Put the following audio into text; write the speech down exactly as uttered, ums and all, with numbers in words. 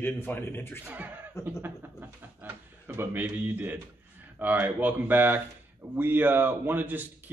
Didn't find it interesting. But maybe you did. All right, welcome back. We uh, want to just keep.